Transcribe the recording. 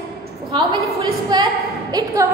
How many full square? It covers.